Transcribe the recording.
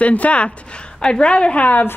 In fact, I'd rather have